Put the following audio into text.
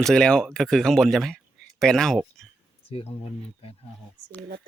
ซื้อแล้วก็คือข้างบนใช่ไหม 856 ซื้อข้างบนนี่ 856 ซื้อลอต